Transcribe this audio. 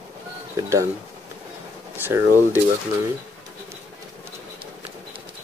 ওকে, ডান। Sir roll দিব এখন আমি।